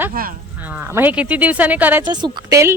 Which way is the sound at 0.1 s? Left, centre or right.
Right.